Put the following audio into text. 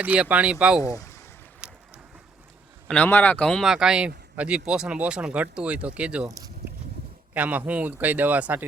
દીએ પાણી પાવો. અને અમારા ઘઉંમાં કાંઈ હજી પોષણ બોષણ ઘટતું હોય તો કહેજો કે આમાં હું કઈ દવા છાંટવી.